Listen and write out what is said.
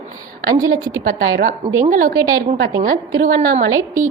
5,10,000 ரூபா. இது எங்கே லொக்கேட் ஆயிருக்குன்னு பார்த்தீங்கன்னா திருவண்ணாமலை டி.